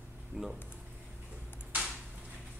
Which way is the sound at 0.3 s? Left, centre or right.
Centre.